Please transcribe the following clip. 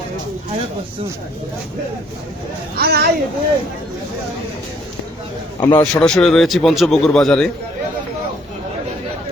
আমরা সরাসরি রয়েছি পঞ্চপুকুর বাজারে।